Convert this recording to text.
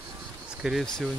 Скорее всего,